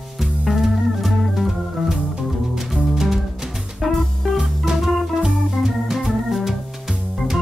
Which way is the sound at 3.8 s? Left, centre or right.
Centre.